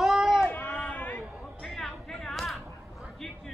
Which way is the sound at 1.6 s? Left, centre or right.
Centre.